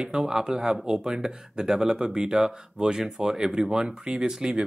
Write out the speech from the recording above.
Right now, Apple have opened the developer beta version for everyone. Previously, we